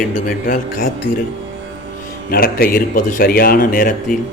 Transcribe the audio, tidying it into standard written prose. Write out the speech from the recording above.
வேண்டுமென்றால் காத்திரு. நடக்க இருப்பது சரியான நேரத்தில்.